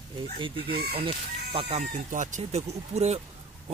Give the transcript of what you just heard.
এইদিকে অনেক পাকা আম কিন্তু আছে। দেখো উপরে।